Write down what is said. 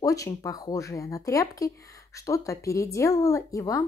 Очень похожие на тряпки, что-то переделывала и вам.